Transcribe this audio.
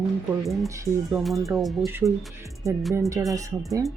করবেন, সেই ভ্রমণটা অবশ্যই অ্যাডভেঞ্চারাস হবে।